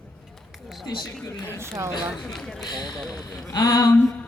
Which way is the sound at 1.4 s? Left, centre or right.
Right.